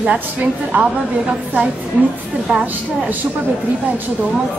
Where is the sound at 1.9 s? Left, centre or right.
Right.